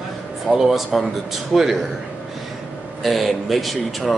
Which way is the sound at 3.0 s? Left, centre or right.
Centre.